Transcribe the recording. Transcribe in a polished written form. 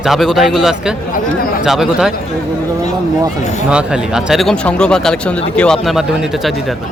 যাবে কোথায় এগুলো আজকে? যাবে কোথায়? নোয়াখালী। নোয়াখালী। আচ্ছা, এরকম সংগ্রহ বা কালেকশন যদি কেউ আপনার মাধ্যমে নিতে চায় দিতে পারবেন?